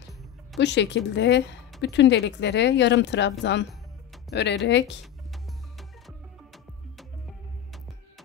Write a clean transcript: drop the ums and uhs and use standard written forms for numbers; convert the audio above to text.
Bu şekilde bütün deliklere yarım trabzan örerek.